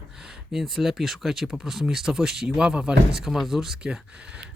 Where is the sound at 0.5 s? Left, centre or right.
Centre.